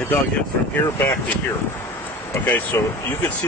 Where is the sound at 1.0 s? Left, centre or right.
Left.